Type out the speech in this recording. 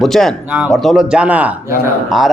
বুঝছেন? অর্থ হলো জানা। আর।